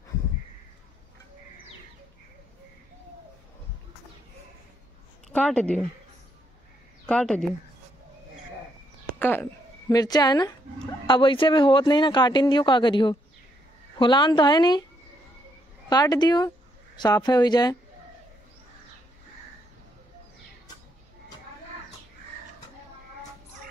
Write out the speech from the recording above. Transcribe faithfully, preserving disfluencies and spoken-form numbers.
काट दियो, काट दियो। का, मिर्चा है ना, अब ऐसे भी होत नहीं ना, काटिन दियो, का करियो, फुलान तो है नहीं, काट दियो, साफ है हो जाए।